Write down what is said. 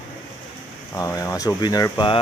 Oh, may mga souvenir pa.